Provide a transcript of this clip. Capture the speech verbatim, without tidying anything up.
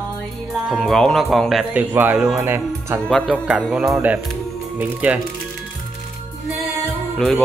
Thùng gỗ nó còn đẹp tuyệt vời luôn anh em. Thành quách góc cạnh của nó đẹp miễn chê. Lưới.